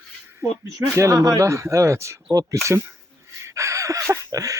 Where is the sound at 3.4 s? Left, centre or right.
Right.